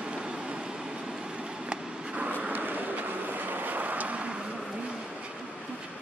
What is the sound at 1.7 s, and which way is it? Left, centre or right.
Vehicle, right.